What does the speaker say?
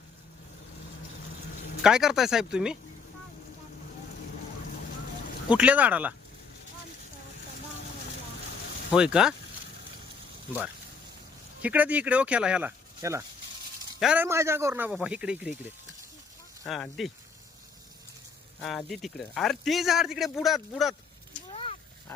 काय करताय साहेब तुम्ही? कुठल्या झाडाला? होय का? बर, इकडे दी, इकडे. ओके, ह्याला ह्याला ह्याला. अरे माझ्या अंगावर ना बाबा, इकडे इकडे इकडे. हा दी, हा दी तिकडे. अरे ते झाड तिकडे बुडात बुडात.